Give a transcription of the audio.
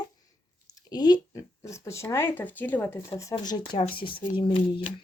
І розпочинаєте втілювати це все в життя, всі свої мрії.